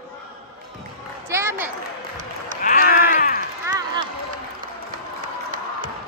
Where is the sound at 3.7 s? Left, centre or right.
Centre.